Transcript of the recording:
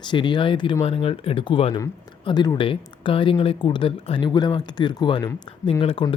ശരിയായ തീരുമാനങ്ങൾ എടുക്കുവാനും അതിലൂടെ കാര്യങ്ങളെ കൂടുതൽ അനുകൂലമാക്കി തീർക്കുവാനും നിങ്ങളെക്കൊണ്ട്.